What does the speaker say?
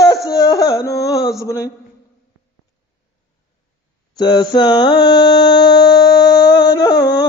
تسانو صبري تسانو.